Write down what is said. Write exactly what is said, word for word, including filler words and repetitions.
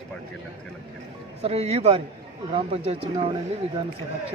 ಪಾರ್ಟಿಯಲ್ಲಿ ಅಂತ ಹೇಳಕ್ಕೆ. ಸರ್, ಈ ಬಾರಿ ಗ್ರಾಮ ಪಂಚಾಯತ್ ಚುನಾವಣೆಯಲ್ಲಿ ವಿಧಾನಸಭಾ.